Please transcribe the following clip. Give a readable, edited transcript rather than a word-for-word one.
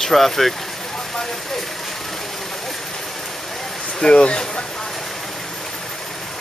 Traffic. Still.